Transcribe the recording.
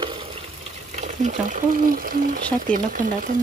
Chẳng có sai tiền nó cần đã tên.